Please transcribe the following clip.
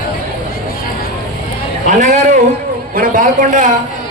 అన్నగారు మన బాల్కొండ.